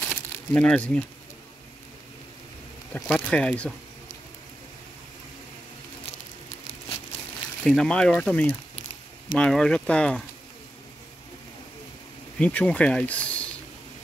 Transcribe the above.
Menorzinha. Tá R$ 4, ó. Tem da maior também, ó. Maior já tá R$ 21.